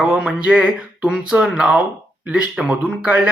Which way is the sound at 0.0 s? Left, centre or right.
Centre.